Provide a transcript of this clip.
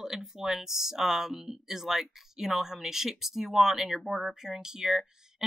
Influence is like, you know, how many shapes do you want in your border appearing here?